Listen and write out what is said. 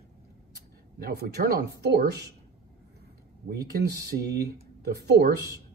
Now, if we turn on force, we can see the force.